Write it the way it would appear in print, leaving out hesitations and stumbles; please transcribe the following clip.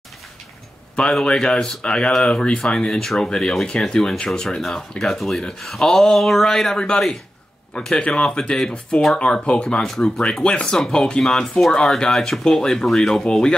By the way, guys, I gotta refine the intro video. We can't do intros right now. It got deleted. All right, everybody. We're kicking off the day before our Pokemon group break with some Pokemon for our guy, Chipotle Burrito Bowl. We